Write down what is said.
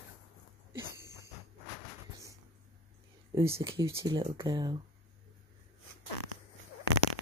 Who's the cutie little girl?